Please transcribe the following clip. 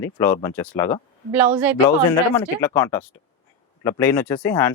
Flower bunches లాగా. Blouse అయితే blouse ఏంటంటే మనకి ఇట్లా కాంట్రాస్ట్, ఇట్లా ప్లెయిన్ వచ్చేసి హ్యాండ్స్.